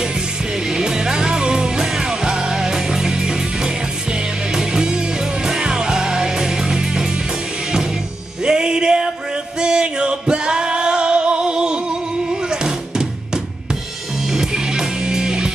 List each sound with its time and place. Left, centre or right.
0.7 s music: centre
8.5 s music: centre